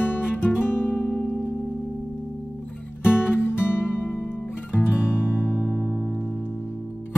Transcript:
(no speech)